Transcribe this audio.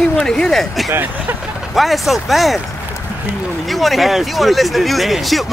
He want to hear that? Why is it so fast? He want to listen to music and chip.